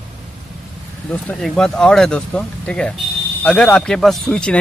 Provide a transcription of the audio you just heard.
दोस्तों एक बात और है दोस्तों, ठीक है, अगर आपके पास स्विच नहीं।